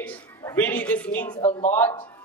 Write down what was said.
Really, this means a lot.